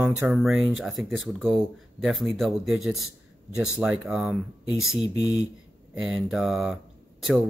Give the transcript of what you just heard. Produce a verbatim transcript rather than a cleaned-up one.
Long-term range, I think this would go definitely double digits, just like um, A C B and uh, Till.